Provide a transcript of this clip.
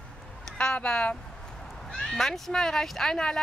Aber manchmal reicht einer allein.